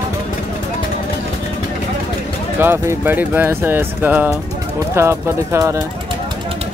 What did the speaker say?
काफ़ी बड़ी भैंस है, इसका पुट्ठा आपको दिखा रहे हैं।